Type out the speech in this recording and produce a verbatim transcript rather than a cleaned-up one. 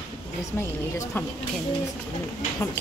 This is mainly just pumpkins, pumpkin.